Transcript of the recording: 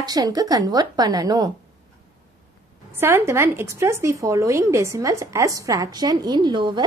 ஃப்ராக்ஷனுக்கு convert பண்ணணும். Seventh one, express the following decimals as fraction in lower